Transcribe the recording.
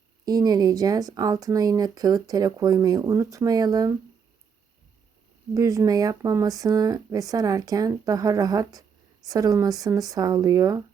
iğneleyeceğiz. Altına yine kağıt tele koymayı unutmayalım. Büzme yapmamasını ve sararken daha rahat sarılmasını sağlıyor.